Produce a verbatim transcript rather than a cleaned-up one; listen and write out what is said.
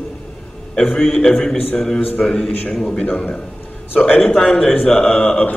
Every, every miscellaneous validation will be done there. So anytime there is a, a, a